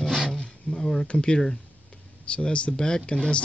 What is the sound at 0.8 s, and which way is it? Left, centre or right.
Speech, centre.